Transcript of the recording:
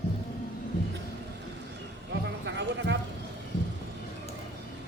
รอฟังคำสั่งอาวุธนะครับ